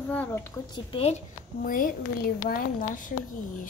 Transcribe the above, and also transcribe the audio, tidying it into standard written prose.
Сковородку. Теперь мы выливаем нашу яичницу.